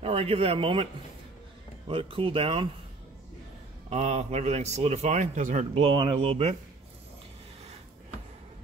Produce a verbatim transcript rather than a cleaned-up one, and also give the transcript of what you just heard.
All right, give that a moment. Let it cool down. Uh, let everything solidify. Doesn't hurt to blow on it a little bit.